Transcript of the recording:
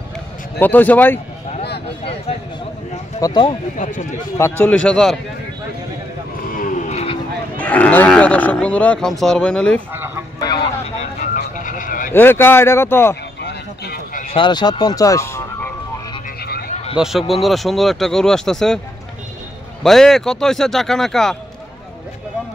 কত হয়েছে ভাই? কত? 45,000। নাইকা দর্শক বন্ধুরা, খামসা আরবাইন আলিফ। এ কা এটা কত? 7.50। দর্শক বন্ধুরা, সুন্দর একটা গরু আসতেছে। ভাই কত হয়েছে জাকা নাকা?